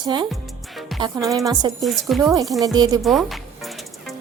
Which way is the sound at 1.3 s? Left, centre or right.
Centre.